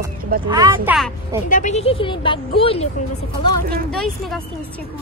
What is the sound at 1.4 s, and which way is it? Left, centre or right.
Speech, left.